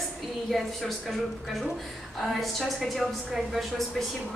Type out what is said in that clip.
И я это все расскажу и покажу. А сейчас хотела бы сказать большое спасибо.